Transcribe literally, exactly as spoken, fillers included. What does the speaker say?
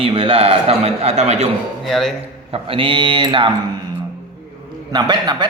นี่เวลาทำมาอาทำมาจุ่ม นี่อะไรนี่ ครับอันนี้น้ำน้ำเป็ดน้ำเป็ด.